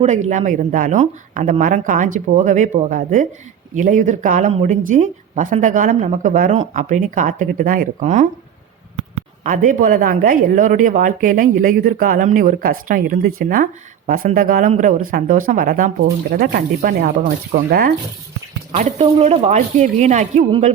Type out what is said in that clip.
கூட இல்லாமல் இருந்தாலும் அந்த மரம் காஞ்சி போகவே போகாது. இலையுதிர் காலம் முடிஞ்சு வசந்த காலம் நமக்கு வரும் அப்படின்னு காத்துக்கிட்டு தான் இருக்கும். அதே போல தாங்க எல்லோருடைய வாழ்க்கையிலும் இலையுதிர் காலம்னு ஒரு கஷ்டம் இருந்துச்சுன்னா வசந்த காலம்ங்கிற ஒரு சந்தோஷம் வரதான் போகுங்கிறத கண்டிப்பாக ஞாபகம் வச்சுக்கோங்க. அடுத்தவங்களோட வாழ்க்கையை வீணாக்கி உங்கள்